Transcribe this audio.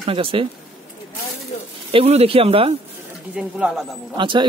আপনার কাছে। এগুলো দেখি আমরা, ডিজাইনগুলো আলাদা। আচ্ছা।